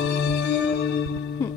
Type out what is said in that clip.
(no speech)